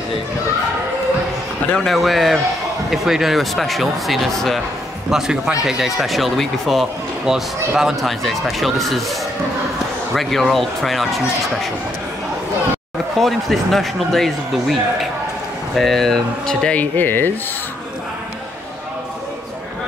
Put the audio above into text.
I don't know if we're going to do a special, seeing as last week was Pancake Day special, the week before was Valentine's Day special. This is regular old Trainard Tuesday special. According to this National Days of the Week, today is